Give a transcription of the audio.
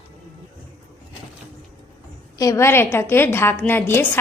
এবার এটাকে ঢাকনা দিয়ে।